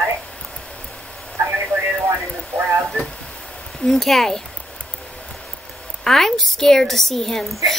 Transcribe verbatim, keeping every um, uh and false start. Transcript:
Got it. I'm gonna go do the one in the four houses. Okay. I'm scared to see him.